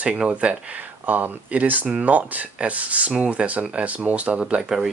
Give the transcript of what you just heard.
Take note that it is not as smooth as most other BlackBerry.